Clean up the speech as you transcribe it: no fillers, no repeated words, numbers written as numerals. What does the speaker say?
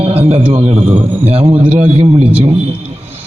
അതിന്റെ അകത്ത് പങ്കെടുത്തത്. ഞാൻ മുദ്രാവാക്യം വിളിച്ചു.